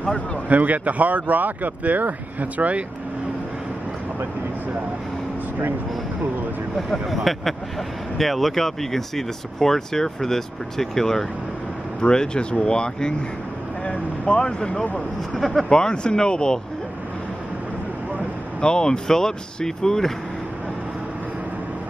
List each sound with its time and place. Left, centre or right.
0.5 s speech: right
7.3 s speech: centre
15.3 s speech: centre
15.7 s speech: centre
18.6 s speech: centre